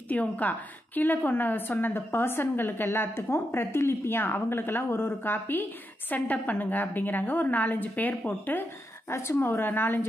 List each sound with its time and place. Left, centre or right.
0.1 s a woman's voice: left